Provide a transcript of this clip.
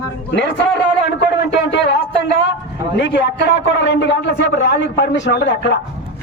నిరసన ర్యాలీ అనుకోవడం అంటే ఏంటి? వాస్తవంగా నీకు ఎక్కడా కూడా 2 గంటల సేపు ర్యాలీకి పర్మిషన్ ఉండదు ఎక్కడ.